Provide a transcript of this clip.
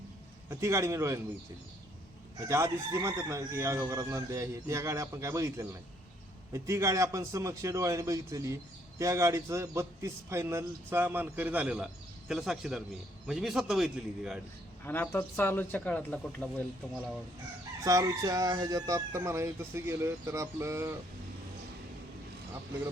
ती गाडी मी डोळ्याने बघितलेली. म्हणजे आधीच ते म्हणतात ना की या गावकरात नंदी आहे, त्या गाड्या आपण काय बघितलेलं नाही. म्हणजे ती गाडी आपण समक्ष डोळ्याने बघितलेली. त्या गाडीचं 32 फायनलचा मानकरी झालेला, त्याला साक्षीदार मी आहे. म्हणजे मी स्वतः बघितलेली ती गाडी. आणि आता चालूच्या काळातला कुठला बैल तुम्हाला आवडतो? चालूच्या ह्याच्यात आत्ता म्हणायचं तसं गेलं तर आपल्याकडं.